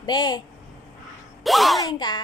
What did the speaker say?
Be, kumain ka?